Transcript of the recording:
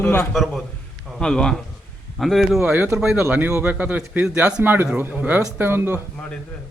ಬರ್ಬೋದು. ಅಲ್ವಾ? ಅಂದರೆ ಇದು 50 ರೂಪಾಯಿದಲ್ಲ, ನೀವು ಬೇಕಾದರೆ ಫೀಸ್ ಜಾಸ್ತಿ ಮಾಡಿದ್ರು ವ್ಯವಸ್ಥೆ ಒಂದು ಮಾಡಿದ್ರೆ.